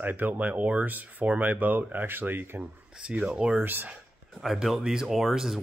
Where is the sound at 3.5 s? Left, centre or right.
Right.